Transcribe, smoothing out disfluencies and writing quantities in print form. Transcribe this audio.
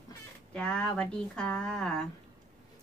จ้า สวัสดีค่ะ